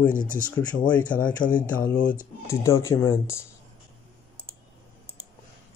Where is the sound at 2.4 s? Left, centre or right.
Centre.